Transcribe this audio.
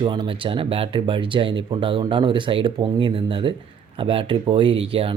ആണ് മച്ചാനെ. ബാറ്ററി ബൾജായി നിൽപ്പുണ്ട്. അതുകൊണ്ടാണ് ഒരു സൈഡ് പൊങ്ങി നിന്നത്. ആ ബാറ്ററി പോയിരിക്കുകയാണ്.